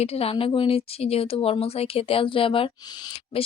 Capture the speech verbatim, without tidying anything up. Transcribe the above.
রান্না করে নিচ্ছি, যেহেতু বরমশাই খেতে আসবে আবার। বেশ।